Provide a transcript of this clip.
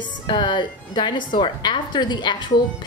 Dinosaur after the actual